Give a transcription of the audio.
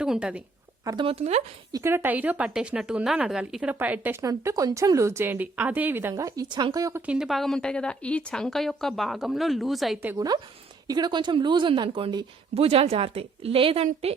ఉంటుంది. అర్థమవుతుందా? ఇక్కడ టైట్గా పట్టేసినట్టు ఉందా అని అడగాలి. ఇక్కడ పట్టేసినట్టు కొంచెం లూజ్ చేయండి. అదే విధంగా ఈ చంక యొక్క కింది భాగం ఉంటుంది కదా, ఈ చంక యొక్క భాగంలో లూజ్ అయితే కూడా ఇక్కడ కొంచెం లూజ్ ఉందనుకోండి భుజాలు జారుతాయి. లేదంటే